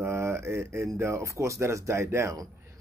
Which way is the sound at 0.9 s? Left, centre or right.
Right.